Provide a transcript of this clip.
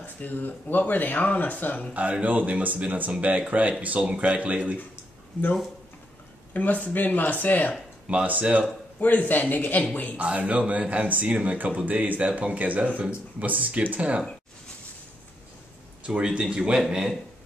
Dude, what were they on or something? I don't know. They must have been on some bad crack. You sold them crack lately? Nope. It must have been Marcel. Marcel? Where is that nigga anyways? I don't know, man. Haven't seen him in a couple days. That punk ass elephant must have skipped town. So where do you think he went, man?